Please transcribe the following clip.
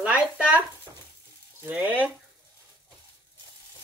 Laittaa. Se.